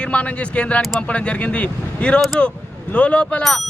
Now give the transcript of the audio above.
తీర్మానం చేసి కేంద్రానికి పంపడం జరిగింది. ఈరోజు లోపల